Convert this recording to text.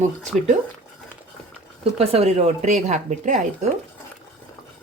ಮುಚ್ಚಿಬಿಟ್ಟು ತುಪ್ಪ ಸವರಿರೋ ಟ್ರೇಗೆ ಹಾಕಿಬಿಟ್ರೆ ಆಯಿತು.